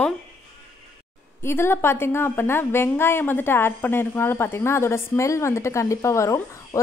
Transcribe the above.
இதில் பார்த்தீங்க அப்படின்னா வெங்காயம் வந்துட்டு ஆட் பண்ணியிருக்கனால பார்த்தீங்கன்னா அதோட ஸ்மெல் வந்துட்டு கண்டிப்பாக வரும்.